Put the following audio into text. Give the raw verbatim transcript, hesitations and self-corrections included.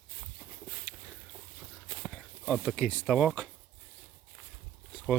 От такий ставок. Схожий.